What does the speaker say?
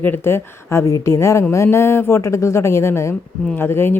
എടുത്ത് ആ വീട്ടിൽ നിന്ന് ഇറങ്ങുമ്പോൾ തന്നെ ഫോട്ടോ എടുക്കൽ തുടങ്ങിയതാണ്. അത് കഴിഞ്ഞ്.